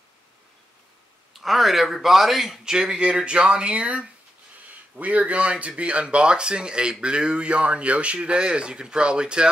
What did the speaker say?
Alright everybody, JV Gator John here. We are going to be unboxing a blue yarn Yoshi today, as you can probably tell.